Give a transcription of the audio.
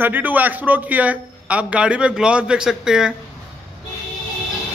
32 X Pro की है। आप गाड़ी पे ग्लॉस देख सकते हैं।